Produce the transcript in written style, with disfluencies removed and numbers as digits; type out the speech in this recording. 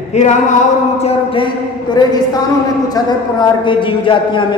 फिर हम और ऊंचे उठें तो रेगिस्तानों में कुछ अदर प्रकार के जीव जातियाँ।